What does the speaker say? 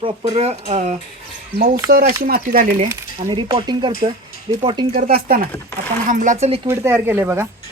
Proper मऊसर अशी माती झालेली आहे आणि रिपॉटिंग करतो. रिपॉटिंग करत असताना आपण हमलाचं लिक्विड तयार केलं आहे बघा.